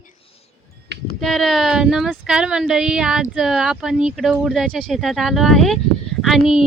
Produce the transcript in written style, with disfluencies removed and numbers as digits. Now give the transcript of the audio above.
तर नमस्कार मंडळी, आज आपण इकडं उडदाच्या शेतात आलो आहे आणि.